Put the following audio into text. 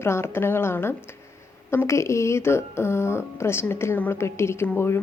പ്രാർത്ഥനകളാണ്. നമുക്ക് ഏത് പ്രശ്നത്തിൽ നമ്മൾ പെട്ടിരിക്കുമ്പോഴും.